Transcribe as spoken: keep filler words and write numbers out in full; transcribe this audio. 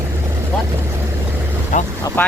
วัด เอาเอาไป